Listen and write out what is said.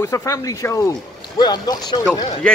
It's a family show. Well, I'm not showing that. Yeah.